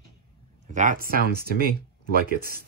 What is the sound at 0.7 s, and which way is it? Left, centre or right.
Speech, right.